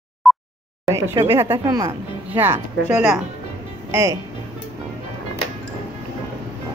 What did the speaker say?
Deixa eu ver, já tá filmando. Já, deixa eu olhar. É.